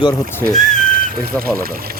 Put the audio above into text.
হচ্ছে এহসাফ হাওলাদার।